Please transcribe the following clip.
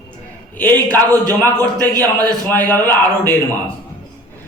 এই কাগজ জমা করতে গিয়ে আমাদের সময় গেল আরও 1.5 মাস।